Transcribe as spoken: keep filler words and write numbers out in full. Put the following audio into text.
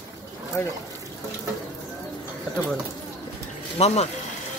Ayo. Coba. Mama.